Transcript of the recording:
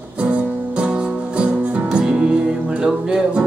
ဒီမလုံးနဲ့။